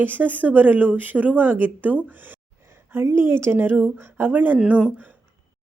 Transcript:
ಯಶಸ್ಸು ಬರಲು ಶುರುವಾಗಿತ್ತು. ಹಳ್ಳಿಯ ಜನರು ಅವಳನ್ನು.